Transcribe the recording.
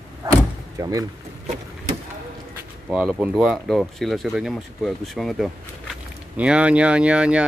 Jamin. Walaupun dua, doh, sila-silanya masih bagus banget tuh. Nya nya nya nya.